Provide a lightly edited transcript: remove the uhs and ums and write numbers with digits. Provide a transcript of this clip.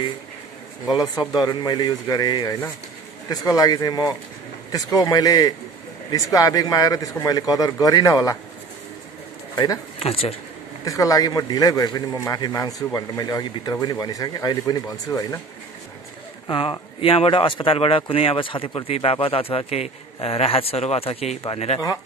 गलत शब्दहरू पनि मैले युज गरेँ होइन। त्यसको लागि चाहिँ म त्यसको मैले रिसको आवेगमा आएर त्यसको मैले कदर गरिनँ होला होइन। हजुर। त्यसको लागि म ढिलै भए पनि म माफी माग्छु भनेर मैले अघि भित्र पनि भनिसकेँ, अहिले पनि भन्छु होइन। यहाँबाट अस्पतालबाट कुनै अब क्षतिपूर्ति बापत अथवा केही राहत स्वरूप अथवा केही भनेर?